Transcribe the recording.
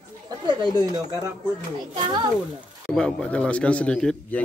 Coba Bapak jelaskan sedikit.